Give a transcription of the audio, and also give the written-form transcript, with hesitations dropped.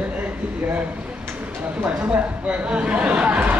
Chị chụp ảnh xong rồi ạ.